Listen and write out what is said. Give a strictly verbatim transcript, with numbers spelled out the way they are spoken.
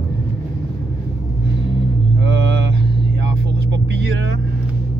Uh, ja, volgens papieren.